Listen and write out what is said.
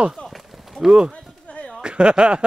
うお。